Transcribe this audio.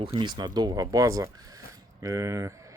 Двохмісна довга база.